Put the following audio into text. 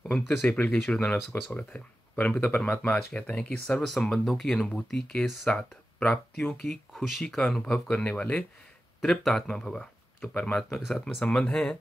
29 अप्रैल के ईश्वर आप सबका स्वागत है। परमपिता परमात्मा आज कहते हैं कि सर्व संबंधों की अनुभूति के साथ प्राप्तियों की खुशी का अनुभव करने वाले तृप्त आत्मा भवा। तो परमात्मा के साथ में संबंध है।